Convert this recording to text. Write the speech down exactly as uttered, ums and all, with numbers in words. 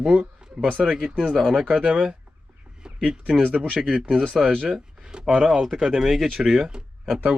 Bu basarak gittiğinizde ana kademe, ittiğinizde, bu şekilde ittiğinizde sadece ara altı kademeye geçiriyor. Yani.